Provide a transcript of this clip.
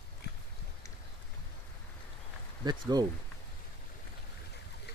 Let's go.